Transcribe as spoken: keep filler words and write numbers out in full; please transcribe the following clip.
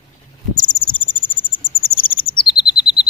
(no speech)